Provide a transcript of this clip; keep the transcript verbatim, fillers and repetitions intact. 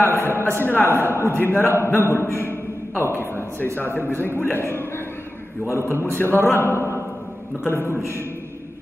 على الخير اسيني على الخير ودينا راه ما نقولوش أو كيف سيساعة البيزانك ولاش يغالو قلمون سي ضران نقلب كلش.